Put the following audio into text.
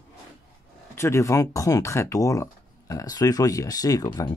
这地方空太多了，哎，所以说也是一个弯。